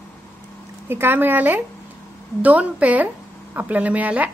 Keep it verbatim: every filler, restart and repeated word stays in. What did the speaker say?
हे काय मिळाले? दोन पेअर आपल्याला मिळाल्या.